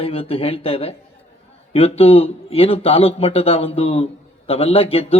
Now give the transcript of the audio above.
ಇವತ್ತು ಹೇಳ್ತಾ ಇದೆ. ಇವತ್ತು ಏನು ತಾಲೂಕು ಮಟ್ಟದ ಒಂದು ತಾವೆಲ್ಲ ಗೆದ್ದು.